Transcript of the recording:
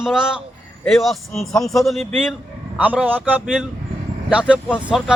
আমরা এই সংশোধনী বিল, আমরা ওয়াকফ বিল যাতে সরকার।